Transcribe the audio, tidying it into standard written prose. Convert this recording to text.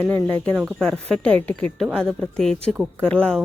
തന്നെ ഉണ്ടാക്കിയാൽ നമുക്ക് പെർഫെക്റ്റ് ആയിട്ട് കിട്ടും. അത് പ്രത്യേകിച്ച് കുക്കറിലാവും.